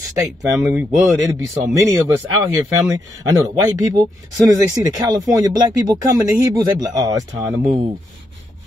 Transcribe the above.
State, family. We would. It'd be so many of us out here, family. I know the white people, as soon as they see the California black people coming to Hebrews, they be like, oh, it's time to move.